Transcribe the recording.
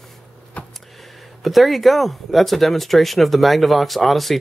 But there you go. That's a demonstration of the Magnavox Odyssey